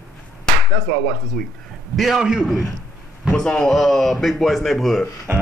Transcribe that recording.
That's what I watched this week. D.L. Hughley was on Big Boy's Neighborhood.